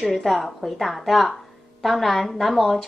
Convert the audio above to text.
实的回答的。当然，南无。